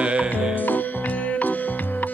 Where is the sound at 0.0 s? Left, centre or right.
Centre.